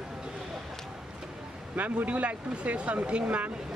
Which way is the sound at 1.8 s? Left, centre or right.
Right.